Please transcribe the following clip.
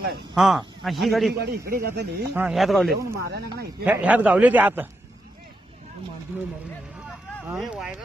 हा, आणि ही गाडी गाडी इकडे जातली. हा, ह्यात गावले. येऊन मारायला का नाही? ह्यात गावले ते आता.